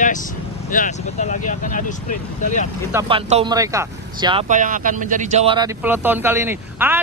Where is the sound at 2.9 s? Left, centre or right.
Centre.